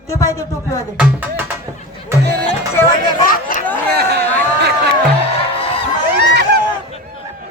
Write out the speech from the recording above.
ते पाहिजे टोपीवाले.